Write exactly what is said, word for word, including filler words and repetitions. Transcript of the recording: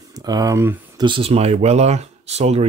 Um, this is my Weller soldering.